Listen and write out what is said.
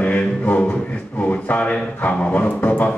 ဟိုစားတဲ့အခါမှာပေါ့နော် proper.